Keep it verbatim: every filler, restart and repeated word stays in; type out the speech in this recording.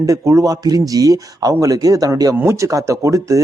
குழுவா பிரிஞ்சு அவங்களுக்கு தன்னுடைய மூச்சு காத்தை கொடுத்து.